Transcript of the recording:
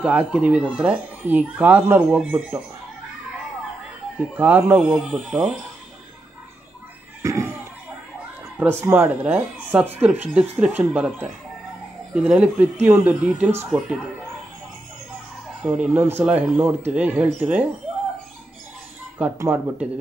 ಹಾಕಿದ್ದೀವಿ ಅಂದರೆ ಈ ಕಾರ್ನರ್ ಹೋಗ್ಬಿಟ್ಟು ಪ್ರೆಸ್ ಮಾಡಿದ್ರೆ ಸಬ್ಸ್ಕ್ರಿಪ್ಷನ್ ಡಿಸ್ಕ್ರಿಪ್ಷನ್ ಬರುತ್ತೆ. ಇದರಲ್ಲಿ ಪ್ರತಿಯೊಂದು ಡೀಟೇಲ್ಸ್ ಕೊಟ್ಟಿದ್ದೀವಿ ನೋಡಿ. ಇನ್ನೊಂದು ಸಲ ನೋಡ್ತೀವಿ, ಹೇಳ್ತೀವಿ. ಕಟ್ ಮಾಡಿಬಿಟ್ಟಿದ್ದೀವಿ.